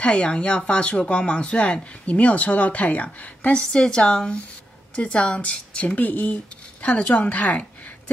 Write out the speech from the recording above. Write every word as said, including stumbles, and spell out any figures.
太阳要发出的光芒，虽然你没有抽到太阳，但是这张这张钱币一，它的状态。